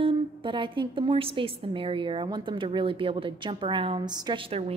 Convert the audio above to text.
But I think the more space, the merrier. I want them to really be able to jump around, stretch their wings.